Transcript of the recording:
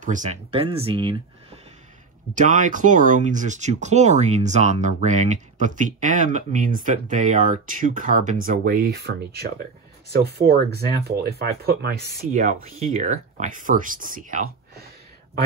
Represent benzene. Dichloro means there's two chlorines on the ring, but the M means that they are two carbons away from each other. So for example, if I put my Cl here, my first Cl, I